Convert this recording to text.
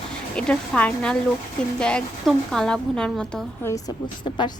এটার final look কিন্তু একদম কালা ভুনার মতো হয়েছে, বুঝতে পারছেন?